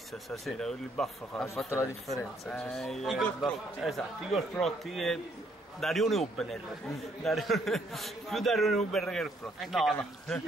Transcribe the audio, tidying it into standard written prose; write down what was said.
Stasera il baffo ha fatto la differenza. Igor Protti. Esatto, Igor Protti e Darione Hubner. Più Darione Hubner che Protti. No.